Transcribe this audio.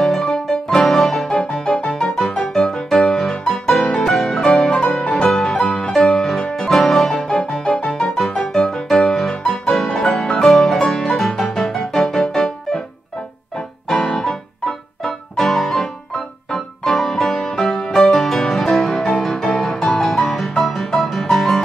(no speech)